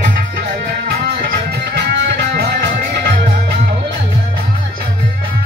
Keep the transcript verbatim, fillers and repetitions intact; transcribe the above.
ललना छविदार भयो रे ललना हो ललना छविदार।